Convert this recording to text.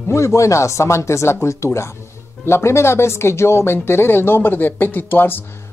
Muy buenas, amantes de la cultura. La primera vez que yo me enteré del nombre de Petit Thouars